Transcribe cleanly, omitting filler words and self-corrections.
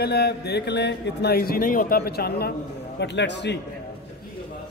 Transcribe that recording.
है, देख लें, इतना इजी नहीं होता पहचानना, but let's see.